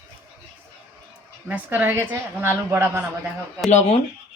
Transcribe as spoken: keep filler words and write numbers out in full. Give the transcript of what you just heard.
Mash করা হয়ে গেছে, এখন আলুর বড়া বানাবো। দেখো, লবণ।